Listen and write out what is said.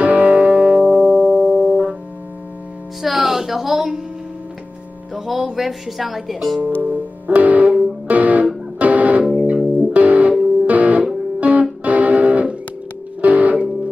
So the whole riff should sound like this.